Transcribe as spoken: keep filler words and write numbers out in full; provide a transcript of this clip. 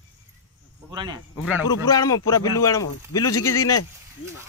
ଉପରୁ ଆଣିବା। ଉପରୁ ପୁରା ଆଣମ, ପୁରା ବିଲୁ ଆଣମ, ବିଲୁ ଝିକି ଝିକି ନେ।